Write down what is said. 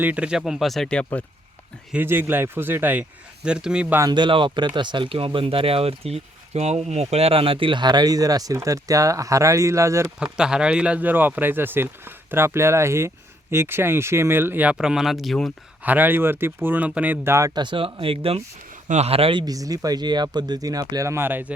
लिटरच्या पंपासाठी आपण हे जे ग्लायफोसेट आहे, जर तुम्ही बांधला वापरत असाल किंवा बंधाऱ्यावरती किंवा मोकळ्या रानातील हराळी जर असेल तर त्या हराळीला जर फक्त हराळीला जर वापरायचं असेल तर आपल्याला हे 180 ml या प्रमाणात घेऊन हराळीवरती पूर्णपणे दाट असं एकदम हराळी भिजली पाहिजे या पद्धतीने आपल्याला मारायचं आहे.